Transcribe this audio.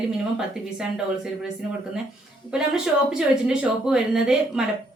Minimum 10 പീസാണ് wholesale പ്രൈസിന് കൊടുക്കുന്നത്. ഇപ്പോൾ നമ്മൾ ഷോപ്പ് ചോദിച്ചിട്ടുണ്ട്. ഷോപ്പ് വരുന്നത്.